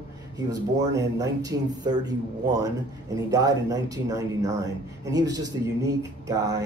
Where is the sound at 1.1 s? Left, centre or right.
Centre.